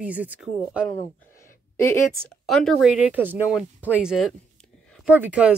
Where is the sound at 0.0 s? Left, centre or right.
Centre.